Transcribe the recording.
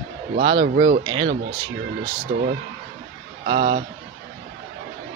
A lot of real animals here in this store.